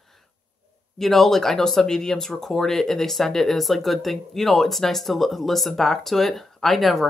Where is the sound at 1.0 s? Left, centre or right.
Centre.